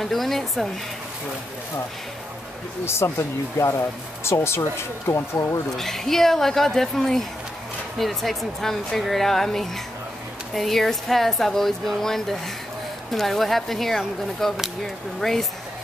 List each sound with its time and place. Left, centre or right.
0.0 s speech: centre
2.8 s speech: left
5.8 s speech: centre